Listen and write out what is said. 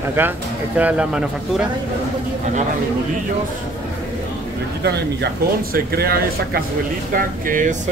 Acá está la manufactura. Agarran los bolillos, le quitan el migajón, se crea esa cazuelita que es